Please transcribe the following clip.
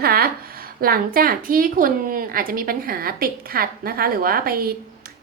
คะหลังจากที่คุณอาจจะมีปัญหาติดขัดนะคะ หรือว่าไป